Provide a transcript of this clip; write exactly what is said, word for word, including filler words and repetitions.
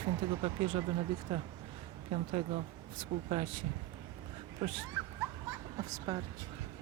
Świętego papieża Benedykta piątego współbraci. Prosi o wsparcie.